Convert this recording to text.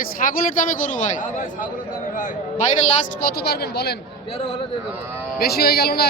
ছাগলের দামে গরু ভাই। ভাই, এটা লাস্ট কত পারবেন বলেন? বেশি হয়ে গেল না?